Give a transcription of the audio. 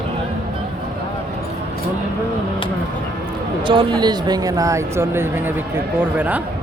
40 ভেঙে নাই, 40 ভেঙে বিক্রি করবে না।